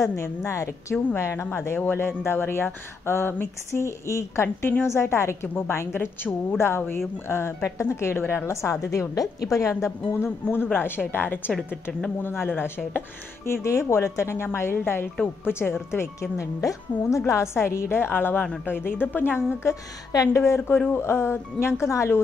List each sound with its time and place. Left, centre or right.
0.0 s a woman's voice: left
11.5 s a woman's voice: centre
12.2 s a woman's voice: left
13.5 s a woman's voice: left